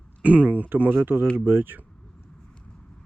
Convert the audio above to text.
To może to też być.